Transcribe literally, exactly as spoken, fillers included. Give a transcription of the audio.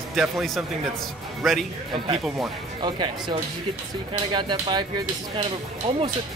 Definitely something that's ready and Okay. people want it. Okay, so you get, so you kind of got that vibe here. This is kind of a, almost a,